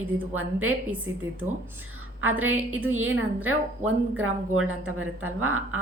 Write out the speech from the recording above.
ಇದಿದ್ದು ಒಂದೇ ಪೀಸ್ ಇದ್ದಿದ್ದು. ಆದರೆ ಇದು ಏನಂದರೆ 1 ಗ್ರಾಮ್ ಗೋಲ್ಡ್ ಅಂತ ಬರುತ್ತಲ್ವ.